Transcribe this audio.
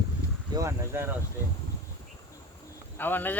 કેવા નજારો છે. આવા નજારા.